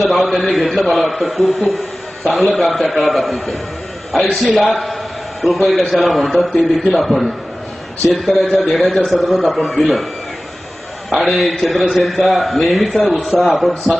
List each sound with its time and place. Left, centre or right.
0.3 s a man's voice: centre
11.1 s a man's voice: centre